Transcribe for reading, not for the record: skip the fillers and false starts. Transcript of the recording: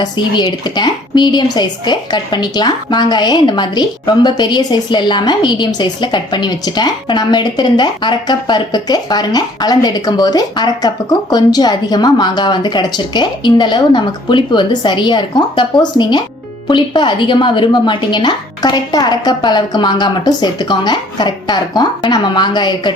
சீவி எடுத்துட்டேன். மீடியம் சைஸ்க்கு கட் பண்ணிக்கலாம். மாங்காயை இந்த மாதிரி ரொம்ப பெரிய சைஸ்ல இல்லாம மீடியம் சைஸ்ல கட் பண்ணி வச்சுட்டேன். இப்போ நம்ம எடுத்திருந்த அரை கப் பருப்புக்கு பாருங்க, அளந்து எடுக்கும் போது அரை கப்புக்கும் கொஞ்சம் அதிகமா மாங்காய் வந்து கிடைச்சிருக்கு. இந்த அளவு நமக்கு புளிப்பு வந்து சரியா இருக்கும். சப்போஸ் நீங்க புளிப்பு அதிகமா விரும்ப மாட்டீங்கன்னா கரெக்டா அரை கப் அளவுக்கு மாங்காய் மட்டும் சேர்த்துக்கோங்க, கரெக்டா இருக்கும். நம்ம மாங்காய் இருக்கட்டும்.